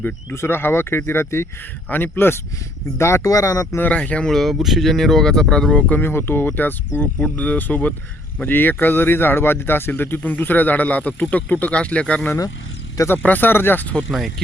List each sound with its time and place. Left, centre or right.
0.3 s speech: left
3.0 s speech: left
3.2 s speech: left
3.9 s speech: centre
4.3 s speech: centre
5.9 s speech: left
13.2 s speech: left
14.1 s speech: centre